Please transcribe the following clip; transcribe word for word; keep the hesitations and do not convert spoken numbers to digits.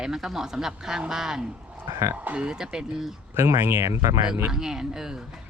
มันก็เหมาะสำหรับข้างบ้าน ฮะ หรือจะเป็น เพิ่งมาแงนประมาณนี้ เพิงหมาแงนเออ